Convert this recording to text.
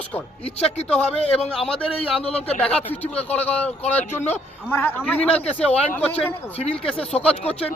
ইচ্ছাকৃতভাবে এবং আমাদের এই আন্দোলনকে ব্যাঘাত সৃষ্টি করার জন্য ক্রিমিনাল কেসে ওয়ারেন্ট করছেন, সিভিল কেসে শোকজ করছেন।